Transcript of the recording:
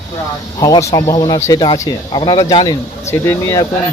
হওয়ার সম্ভাবনা সেটা আছে, আপনারা জানেন। সেটা নিয়ে এখন।